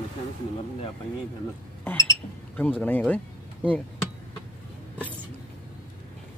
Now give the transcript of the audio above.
Famous करना ही है कोई।